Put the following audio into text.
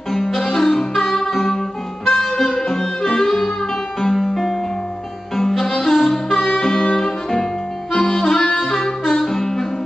(no speech)